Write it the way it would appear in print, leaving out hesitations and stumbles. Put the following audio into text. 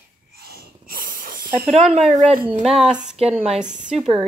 I put on my red mask and my super